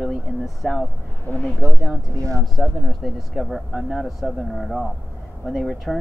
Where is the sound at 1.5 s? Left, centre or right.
Right.